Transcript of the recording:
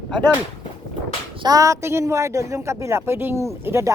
Idol, sa tingin mo, idol, yung kabila, pwedeng idadaan.